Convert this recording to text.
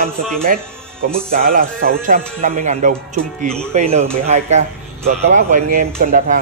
Cm, có mức giá là 650.000 đồng, trung kín PN12K. Và các bác và anh em cần đặt hàng.